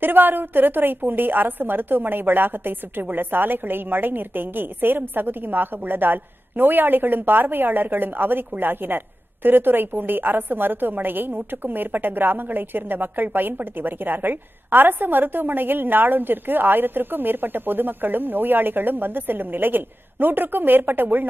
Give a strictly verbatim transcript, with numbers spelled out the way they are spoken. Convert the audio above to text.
திருவாரூர் திருத்துறைப்பூண்டி அரசு மருத்துவமனை வளாகத்தை சுற்றியுள்ள சாலைகளில் மழைநீர் தேங்கி சேரும் சகுதியுமாக உள்ளதால் நோயாளிகளும் பார்வையாளர்களும் அவதிக்குள்ளாகினர். திருத்துறைப்பூண்டி அரசு மருத்துவமனையை நூற்றுக்கும் மேற்பட்ட கிராமங்களைச் சேர்ந்த மக்கள் பயன்படுத்தி வருகிறார்கள். அரசு மருத்துவமனையில் நாளொன்றிற்கு ஆயிரத்திற்கும் மேற்பட்ட பொதுமக்களும் நோயாளிகளும் வந்து செல்லும் நிலையில் நூற்றுக்கும் மேற்பட்ட உள்